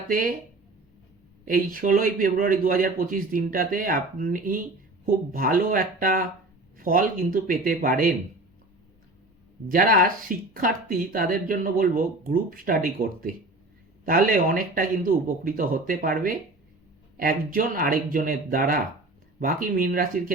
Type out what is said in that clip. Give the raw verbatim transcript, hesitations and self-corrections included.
এই ষোলোই ফেব্রুয়ারি দু হাজার পঁচিশ দিনটাতে আপনি খুব ভালো একটা ফল কিন্তু পেতে পারেন। যারা শিক্ষার্থী তাদের জন্য বলবো গ্রুপ স্টাডি করতে, তাহলে অনেকটা কিন্তু উপকৃত হতে পারবে একজন আরেকজনের দ্বারা। বাকি মীন রাশির।